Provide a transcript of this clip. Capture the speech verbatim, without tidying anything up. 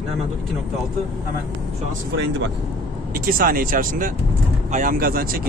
Hemen iki nokta altı, hemen şu an sıfıra indi bak. iki saniye içerisinde ayağım gazdan çekince.